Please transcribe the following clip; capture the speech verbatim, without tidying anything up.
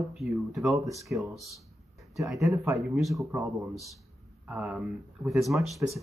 You develop the skills to identify your musical problems um, with as much specificity.